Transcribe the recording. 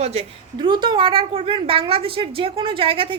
গজে। দ্রুত অর্ডার করবেন, বাংলাদেশের যে কোনো জায়গা থেকে।